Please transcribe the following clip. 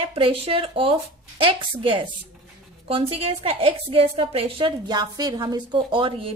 Pressure of x gas, कौन सी gas का? X gas का प्रेशर, या फिर हम इसको और ये